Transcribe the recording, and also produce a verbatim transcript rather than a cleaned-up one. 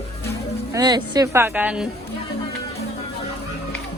อันนี้ซื้อฝากกัน